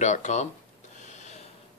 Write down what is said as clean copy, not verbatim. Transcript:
.com.